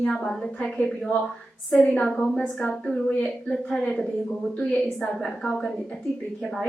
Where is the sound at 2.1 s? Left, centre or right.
Centre.